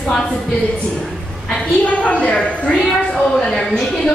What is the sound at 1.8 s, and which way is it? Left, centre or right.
A woman's voice, left.